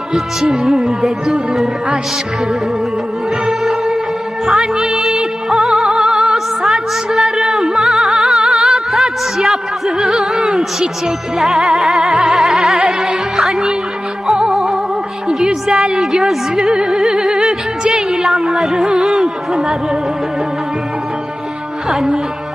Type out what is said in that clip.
İçimde durur aşkı. Hani o saçlarıma taç yaptığın çiçekler, hani o güzel gözlü ceylanların pınarı, hani.